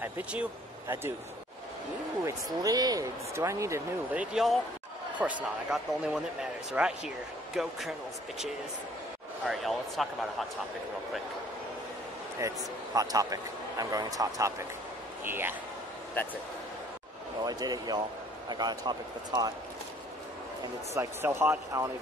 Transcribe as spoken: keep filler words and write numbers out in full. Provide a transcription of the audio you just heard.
I bet you I do. Ooh, it's lids. Do I need a new lid, y'all? Of course not. I got the only one that matters right here. Go Kernels, bitches. Alright, y'all, let's talk about a hot topic real quick. It's Hot Topic. I'm going to Hot Topic. Yeah, that's it. Well, I did it, y'all. I got a topic that's hot. And it's like so hot, I don't even